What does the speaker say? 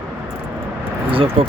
Запакував.